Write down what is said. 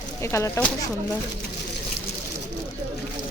এই কালারটাও খুব সুন্দর।